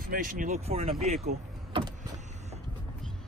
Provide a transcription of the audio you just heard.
Information you look for in a vehicle.